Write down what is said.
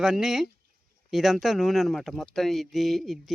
ఇవన్నీ ఇదంతా నూనె అనమాట. మొత్తం ఇది.